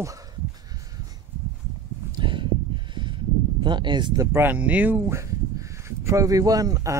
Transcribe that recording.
That is the brand new Provi one,